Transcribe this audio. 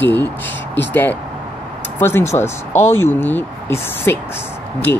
Gauge is that, first things first, all you need is 6 gauge.